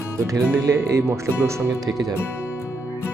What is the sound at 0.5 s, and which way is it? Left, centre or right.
Speech, right.